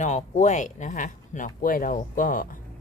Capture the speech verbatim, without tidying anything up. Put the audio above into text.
น่อกล้วยนะคะ หน่อกล้วยเราก็